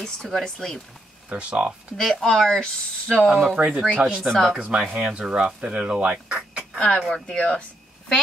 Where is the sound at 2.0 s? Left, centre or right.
Centre.